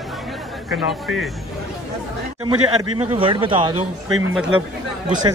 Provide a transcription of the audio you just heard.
कनाफे। तो मुझे अरबी में कोई वर्ड बता दो, कोई मतलब गुस्से।